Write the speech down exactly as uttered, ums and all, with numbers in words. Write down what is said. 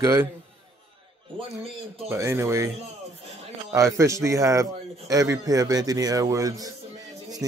Good. But anyway, I officially have every pair of Anthony Edwards.